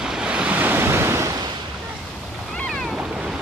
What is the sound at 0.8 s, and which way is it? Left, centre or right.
Waves, right.